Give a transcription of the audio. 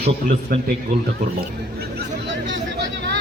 প্লেসমেন্টে গোলটা করলো।